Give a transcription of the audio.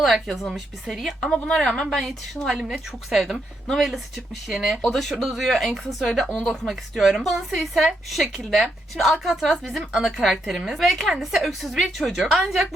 Olarak yazılmış bir seri ama buna rağmen ben yetişkin halimle çok sevdim. Novellası çıkmış yeni. O da şurada duruyor. En kısa sürede onu da okumak istiyorum. Konusu ise şu şekilde. Şimdi Alcatraz bizim ana karakterimiz ve kendisi öksüz bir çocuk. Ancak